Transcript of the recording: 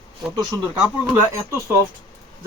কত সুন্দর কাপড়গুলো, এত সফট।